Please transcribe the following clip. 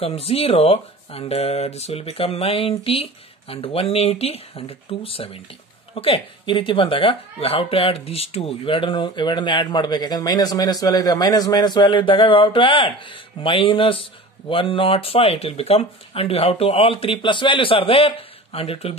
Become 0 and this will become 90 and 180 and 270. Okay, ಈ ರೀತಿ ಬಂದಾಗ you have to add these two. ಇವೆರಡನ್ನು add ಮಾಡ್ಬೇಕು, ಯಾಕಂದ್ರೆ minus minus value ಇದೆ. Minus minus value ಇದ್ದಾಗ you have to add minus 105 it will become, and you have to all three plus values are there and it will.